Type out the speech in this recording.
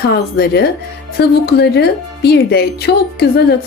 Kazları, tavukları, bir de çok güzel atı.